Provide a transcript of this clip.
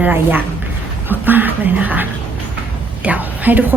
หลายๆอย่าง มากๆเลยนะคะ เดี๋ยวให้ทุกคน